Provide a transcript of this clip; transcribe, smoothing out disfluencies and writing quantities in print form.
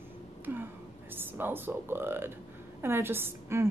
Oh, it smells so good. And I just,